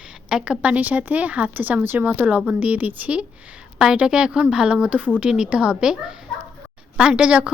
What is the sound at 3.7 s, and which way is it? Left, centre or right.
A woman's voice, centre.